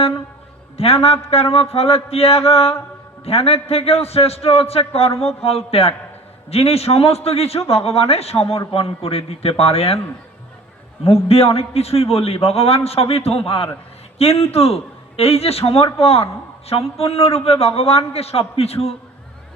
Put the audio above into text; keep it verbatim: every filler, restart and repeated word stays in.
ধ্যানাৎ কর্ম ফল ত্যাগ, ধ্যানের থেকেও শ্রেষ্ঠ হচ্ছে কর্মফল ত্যাগ, যিনি সমস্ত কিছু ভগবানের সমর্পণ করে দিতে পারেন। মুখ দিয়ে অনেক কিছুই বলি, ভগবান সবই তোমার, কিন্তু এই যে সমর্পণ, সম্পূর্ণরূপে ভগবানকে সবকিছু।